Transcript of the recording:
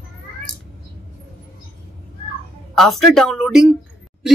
After downloading,